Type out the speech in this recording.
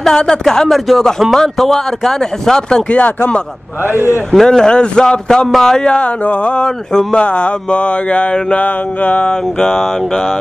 Dhaha dadka Xamar jooga xumaanta waa arkaana, xisaabtankiyaa ka maqan. Nin xisaabtamayaan ohon xumaha moogayna.